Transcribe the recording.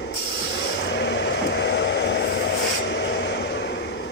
(no speech)